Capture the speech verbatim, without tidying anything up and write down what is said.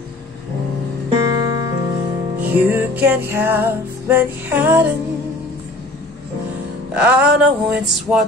You can have Manhattan. I know it's what.